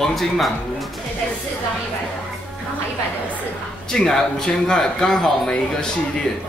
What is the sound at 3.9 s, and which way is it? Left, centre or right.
Speech, centre.